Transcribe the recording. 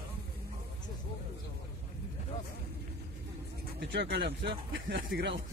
Ты чё, Колян, все? Отыграл?